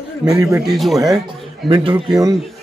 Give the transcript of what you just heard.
मेरी बेटी जो है विंटर क्वीन।